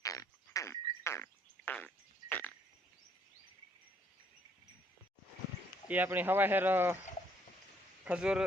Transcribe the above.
એ આપણી હવા હેર ખજૂર.